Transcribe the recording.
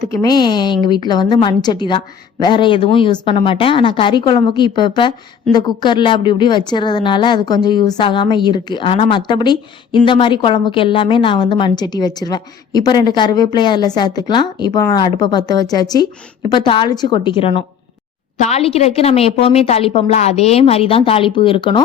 எல்லாத்துக்குமே எங்கள் வீட்டில் வந்து மண் சட்டி தான், வேறு எதுவும் யூஸ் பண்ண மாட்டேன். ஆனால் கறி குழம்புக்கு இப்போ இப்போ இந்த குக்கரில் அப்படி இப்படி வச்சிடுறதுனால அது கொஞ்சம் யூஸ் ஆகாமல் இருக்குது. ஆனால் மற்றபடி இந்த மாதிரி குழம்புக்கு எல்லாமே நான் வந்து மண் சட்டி வச்சிருவேன். இப்போ 2 கருவேப்பிலையை அதில் சேர்த்துக்கலாம். இப்போ அடுப்பை பற்ற வச்சாச்சு. இப்போ தாளித்து கொட்டிக்கிறணும். தாளிக்கிறதுக்கு நம்ம எப்போவுமே தாளிப்போம்ல, அதே மாதிரி தான் தாளிப்பு இருக்கணும்.